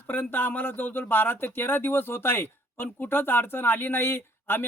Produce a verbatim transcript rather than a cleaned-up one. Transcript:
पर्यंत आम्हाला जवळजवळ बारा ते तेरा दिवस होत आहे, पण कुठंच अडचण आली नाही. आम्ही.